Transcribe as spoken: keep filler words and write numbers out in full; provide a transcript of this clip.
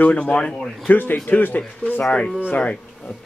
Two in the morning? Morning. Tuesday, Tuesday. Sorry, Tuesday morning. Sorry.